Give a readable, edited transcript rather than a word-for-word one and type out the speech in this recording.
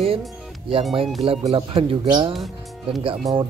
yang main gelap-gelapan juga dan nggak mau.